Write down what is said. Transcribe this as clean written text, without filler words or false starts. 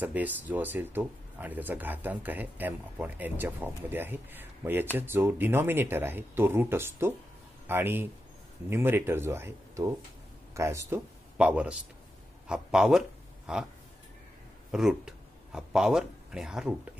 Base जो असेल तो आणि त्याचा घातांक आहे एम अपॉन एनच्या फॉर्ममध्ये आहे. मग याच्यात जो डिनॉमिनेटर आहे तो रूट असतो आणि न्युमरेटर जो आहे तो काय असतो? पॉवर असतो. हा पॉवर, हा रूट, हा पॉवर आणि हा रूट.